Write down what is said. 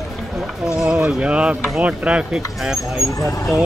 ओ यार बहुत ट्रैफिक है भाई इधर तो।